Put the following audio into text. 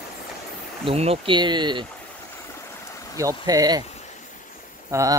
농로길 옆에.